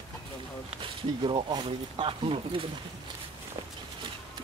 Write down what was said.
ទីក្រអស់វិញតាម។